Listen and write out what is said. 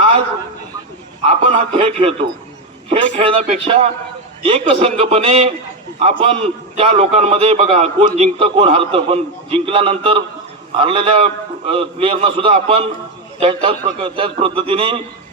आज आपण हा खेळ खेळतो. खेळ खेळण्यापेक्षा एकसंघपणे आपण त्या लोकांमध्ये बघा, कोण जिंकतं कोण हरतं, पण जिंकल्यानंतर हरलेल्या प्लेयरना सुद्धा आपण त्याच पद्धतीने.